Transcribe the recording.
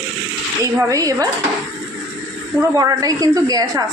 এইভাবেই এবার পুরো বড়াটাই কিন্তু গ্যাস।